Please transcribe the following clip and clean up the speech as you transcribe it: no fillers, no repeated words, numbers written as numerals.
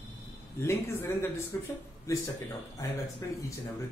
Link is there in the description. Please check it out. I have explained each and everything.